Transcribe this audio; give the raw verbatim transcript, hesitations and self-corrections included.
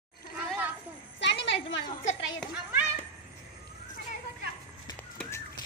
Sir మరి మనం ఒకసారి ట్రై చేద్దాం. అమ్మా.